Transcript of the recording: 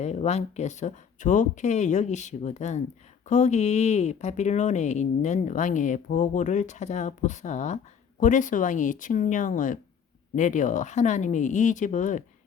왕께서 좋게 여기시거든 거기 바빌론에 있는 왕의 보고를 찾아보사 고레스 왕이 칙령을 내려 하나님의 이 집을